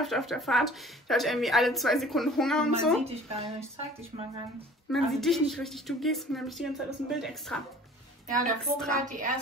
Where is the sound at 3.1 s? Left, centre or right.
Centre.